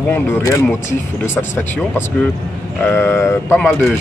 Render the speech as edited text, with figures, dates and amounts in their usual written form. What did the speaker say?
Avons de réels motifs de satisfaction parce que pas mal de